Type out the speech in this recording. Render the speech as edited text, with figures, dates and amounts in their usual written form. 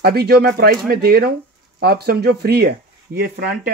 अभी जो मैं प्राइस में दे रहा हूँ आप समझो फ्री है। ये फ्रंट है।